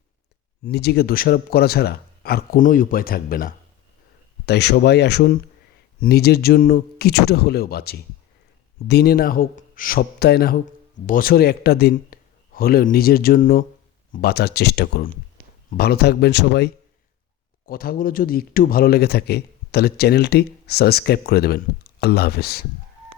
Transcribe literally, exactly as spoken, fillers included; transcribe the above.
নিজেকে দোষারোপ করা ছাড়া আর কোনোই উপায় থাকবে না। তাই সবাই আসুন, নিজের জন্য কিছুটা হলেও বাঁচি। দিনে না হোক, সপ্তাহে না হোক, বছরে একটা দিন হলেও নিজের জন্য বাঁচার চেষ্টা করুন। ভালো থাকবেন সবাই। কথাগুলো যদি একটু ভালো লেগে থাকে তাহলে চ্যানেলটি সাবস্ক্রাইব করে দেবেন। আল্লাহ হাফেজ।